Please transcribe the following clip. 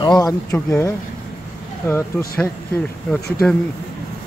저 안쪽에 또 새길 주된.